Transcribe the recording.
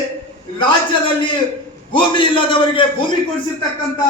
ರಾಜ್ಯದಲ್ಲಿ ಭೂಮಿ ಇಲ್ಲದವರಿಗೆ ಭೂಮಿ ಕೊಡಿಸಿರ್ತಕ್ಕಂಥ.